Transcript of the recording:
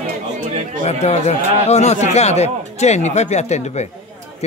Guarda, guarda. Oh no, ti cade. Jenny, fai più attento, beh.